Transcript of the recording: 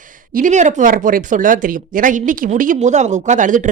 இனிமே வரப்போகிற எபிசோடில் தான் தெரியும். ஏன்னா இன்றைக்கி முடியும் போது அவங்க உட்காந்து அழுதுட்டு.